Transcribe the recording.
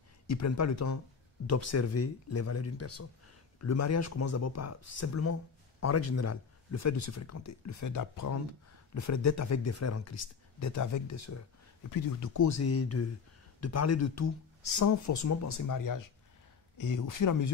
Ils ne prennent pas le temps d'observer les valeurs d'une personne. Le mariage commence d'abord par simplement, en règle générale, le fait de se fréquenter, le fait d'apprendre, le fait d'être avec des frères en Christ, d'être avec des sœurs, et puis de causer, de parler de tout sans forcément penser mariage. Et au fur et à mesure